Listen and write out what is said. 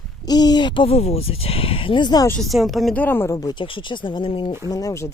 І повивозить. Не знаю, що з цими помідорами робити. Якщо чесно, вони мене вже.